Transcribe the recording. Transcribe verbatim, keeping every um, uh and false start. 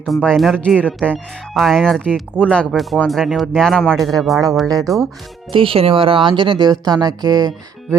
ತುಂಬ ಎನರ್ಜಿ ಇರುತ್ತೆ. ಆ ಎನರ್ಜಿ ಕೂಲ್ ಆಗಬೇಕು ಅಂದರೆ ನೀವು ಧ್ಯಾನ ಮಾಡಿದರೆ ಭಾಳ ಒಳ್ಳೆಯದು. ಪ್ರತಿ ಶನಿವಾರ ಆಂಜನೇಯ ದೇವಸ್ಥಾನಕ್ಕೆ.